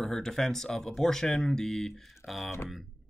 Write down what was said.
Her defense of abortion, the